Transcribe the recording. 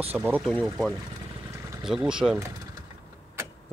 Обороты у него упали. Заглушаем.